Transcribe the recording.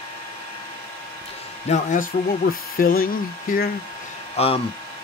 Now, as for what we're filling here,